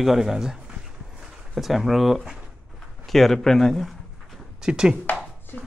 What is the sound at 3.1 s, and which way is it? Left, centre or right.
Speech, centre.